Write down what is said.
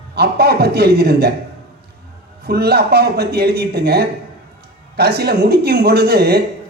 அப்பாவை பற்றி எழுதியிருந்தேன். ஃபுல்லாக அப்பாவை பற்றி எழுதிட்டுங்க. கடைசியில் முடிக்கும் பொழுது.